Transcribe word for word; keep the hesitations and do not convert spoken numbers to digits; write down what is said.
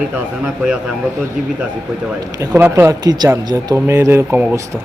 আছে না কই আছে, আমরা তো জীবিত আছি, কইতে পারি না। এখন আপনারা কি চান, যেহেতু মেয়ের এরকম অবস্থা?